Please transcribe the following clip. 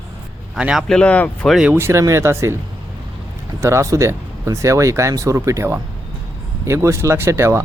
आणि आपल्याला फळ हे उशिरा मिळत असेल तर असू द्या, पण सेवा ही कायमस्वरूपी ठेवा. एक गोष्ट लक्षात ठेवा.